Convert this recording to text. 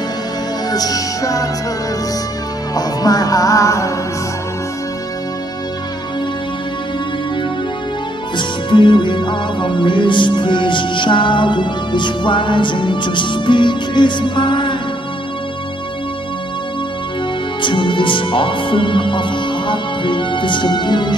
The shutters of my eyes. The spirit of a misplaced childhood is rising to speak his mind to this orphan of heartbreak, disillusion.